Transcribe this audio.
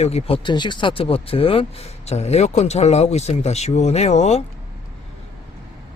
여기 버튼, 식스타트 버튼. 자, 에어컨 잘 나오고 있습니다. 시원해요.